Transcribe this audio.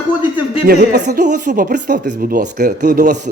Знаходиться в ДБР. Ні, ви посадова особа, представтесь, будь ласка, коли до вас.